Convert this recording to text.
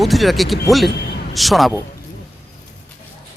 চৌধুরীরা কে কি বললেন শোনাবো।